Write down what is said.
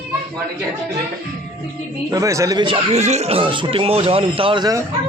ભાઈ, સેલિબ્રેશન આપ્યું છે. શૂટિંગમાં જવાની ઉતાવળ છે.